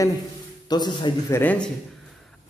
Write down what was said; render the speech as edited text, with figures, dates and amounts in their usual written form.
Entonces hay diferencia.